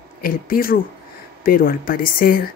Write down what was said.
el Pirru, pero al parecer